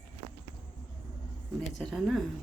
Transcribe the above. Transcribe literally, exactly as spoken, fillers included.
বেচারা না।